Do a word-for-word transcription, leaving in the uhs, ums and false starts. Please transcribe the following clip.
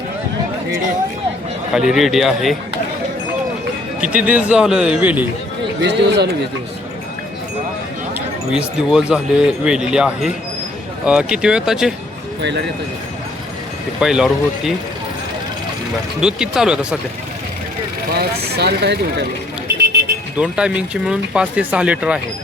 खाली रेडी आहे. किती दिवस झालं वेली? वीस दिवस झाले, वीस दिवस. वीस दिवस झाले वेलेली आहे. अं, किती वेळ त्याचे? पहिला येतो. ते पहिल्यावर होती. बरं. दूध किती चालू आहे आता सध्या? पाच सहा लिटर आहे दोन टाइम. दोन टायमिंगची मिळून पाच ते सहा लिटर आहे.